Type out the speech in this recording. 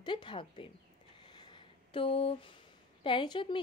থাকবে। তো প্যারিচাঁদ।